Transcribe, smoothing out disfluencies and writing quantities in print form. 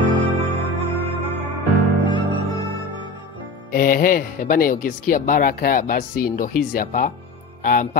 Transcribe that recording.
Ehe, bana, ukisikia baraka basi ndo hizi hapa.